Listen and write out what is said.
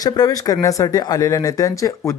पक्षप्रवेश करण्यासाठी आलेल्या नेत्यांचे.